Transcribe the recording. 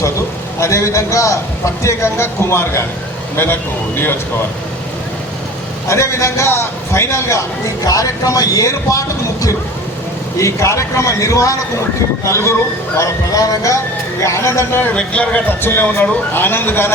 అదేవిధంగా ప్రత్యేకంగా కుమార్ గారు మెదక్ నియోజకవర్గం. అదేవిధంగా ఫైనల్గా ఈ కార్యక్రమ ఏర్పాటుకు ముఖ్యులు, ఈ కార్యక్రమ నిర్వహణకు ముఖ్యులు నలుగురు. వారు ప్రధానంగా ఈ ఆనంద్ అంటే రెగ్యులర్గా టచ్లోనే ఉన్నాడు. ఆనంద్ కానీ.